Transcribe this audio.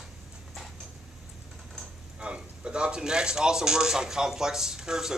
But the up to next also works on complex curves. So